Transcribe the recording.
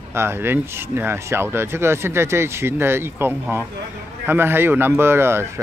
啊，人群啊小的，这个现在这一群的义工哈，他们还有 number 的。